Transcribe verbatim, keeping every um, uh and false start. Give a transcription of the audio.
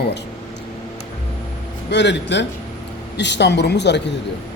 Var. Böylelikle iç tamburumuz hareket ediyor.